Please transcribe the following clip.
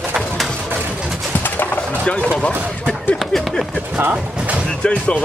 Tiens, il s'en va. Hein? Tiens, il s'en va.